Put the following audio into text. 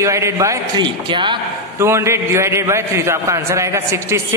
Divided by 3। क्या? 200 divided by 3, तो आपका आंसर आएगा 66।